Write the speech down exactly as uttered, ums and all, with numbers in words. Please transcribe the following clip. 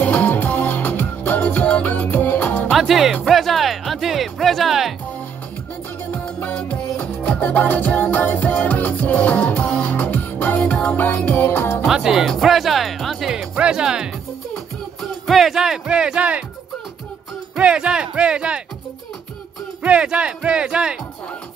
Anti-fragile, anti-fragile. 넌 지금 on my way. 갖다 버려줘 너의 fairy tale. 나의 no my name. Anti-fragile, anti-fragile. Fragile, fragile. Fragile, fragile. Fragile, fragile.